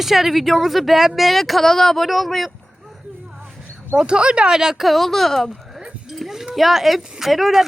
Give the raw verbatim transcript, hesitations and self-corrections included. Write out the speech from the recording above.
Arkadaşlar, videomuzu beğenmeyi ve kanala abone olmayı... Motor ne alaka oğlum? Ya en, en önemli.